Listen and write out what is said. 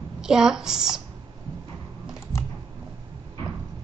Yes.